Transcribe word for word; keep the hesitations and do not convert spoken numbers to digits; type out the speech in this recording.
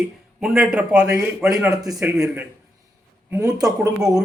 முன்னேற்ற பாதையில் வழிநடத்தி செல்வீர்கள். மூத்த குடும்ப.